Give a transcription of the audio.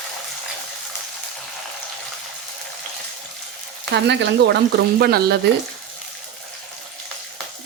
கருணக்கிழங்கு உடம்புக்கு ரொம்ப நல்லது.